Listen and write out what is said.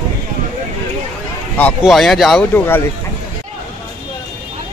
આખું અહીંયા જ આવું છું ખાલી.